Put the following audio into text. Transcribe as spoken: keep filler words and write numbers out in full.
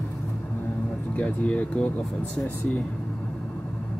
Uh, what you got here, Cult of Ancestry.